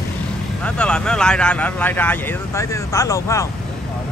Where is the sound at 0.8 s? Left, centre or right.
Centre.